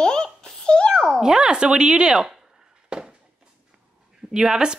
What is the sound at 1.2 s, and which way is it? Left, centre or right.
Speech, centre.